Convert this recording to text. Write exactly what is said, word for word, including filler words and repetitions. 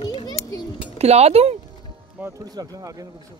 खिला दूं? थोड़ी सी रख लेना आगे।